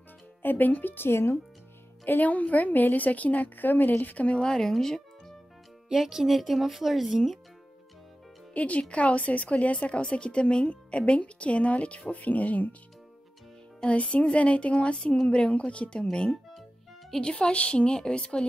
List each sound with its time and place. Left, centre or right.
0.4 s speech: left
2.0 s a woman's voice: left
4.4 s speech: centre
5.9 s speech: centre
8.5 s a woman's voice: left
13.8 s a woman's voice: left